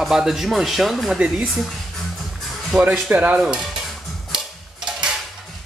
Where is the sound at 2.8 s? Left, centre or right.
Centre.